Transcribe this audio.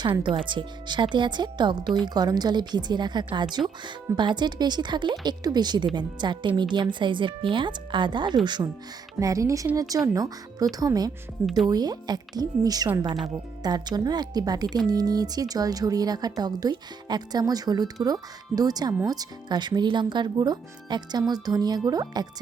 শান্ত আছে। সাথে আছে টক দই, গরম জলে ভিজিয়ে রাখা কাজু। বাজেট বেশি থাকলে একটু বেশি দেবেন। 4টে মিডিয়াম সাইজের পেঁয়াজ, আদা, রসুন। ম্যারিনেশনের জন্য প্রথমে দইয়ে একটি মিশ্রণ বানাবো। তার জন্য একটি বাটিতে নিয়ে নিয়েছি জল ঝরিয়ে রাখা টক দই, 1 চামচ হলুদ গুঁড়ো, 2 চামচ কাশ্মীরি লঙ্কার গুঁড়ো, 1 চামচ ধনিয়া গুঁড়ো, 1